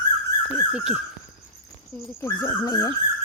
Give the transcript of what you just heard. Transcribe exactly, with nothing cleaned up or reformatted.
ठीक आहे, एवढी काही जड नाही आहे.